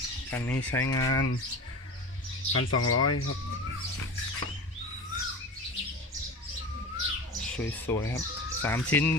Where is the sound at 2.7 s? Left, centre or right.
Left.